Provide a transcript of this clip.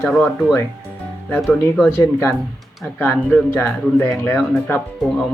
จะรอดด้วย แล้วตัวนี้ก็เช่นกันอาการเริ่มจะรุนแรงแล้วนะครับคงเอา